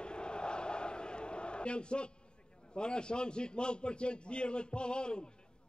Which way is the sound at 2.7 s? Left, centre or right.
Left.